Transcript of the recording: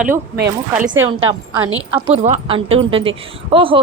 మేము కలిసే ఉంటాం అని అపూర్వ అంటూ ఉంటుంది. ఓహో.